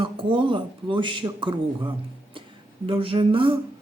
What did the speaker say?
Кола, площа круга. Довжина.